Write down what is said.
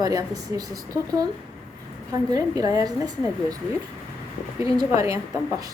Variantı istəyirsiniz tutun. Baxın görən bir ay ərzində sizi nə gözləyir? Birinci variantdan başlayaq.